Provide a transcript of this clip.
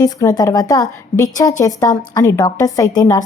తీసుకున్న తర్వాత డిశ్చార్జ్ చేస్తాం అని డాక్టర్స్ అయితే నర్స్.